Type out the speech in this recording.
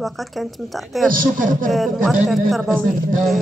كانت من تأطير المؤطر التربوي.